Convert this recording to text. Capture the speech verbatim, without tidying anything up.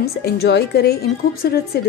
Enjoy करें इन खूबसूरत से।